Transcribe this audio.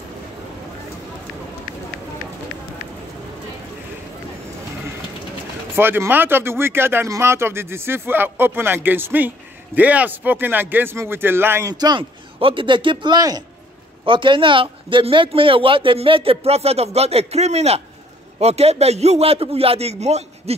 For the mouth of the wicked and the mouth of the deceitful are open against me. They have spoken against me with a lying tongue. Okay, they keep lying. Okay, now, they make me a what? They make a prophet of God a criminal. Okay, but you white people, you are the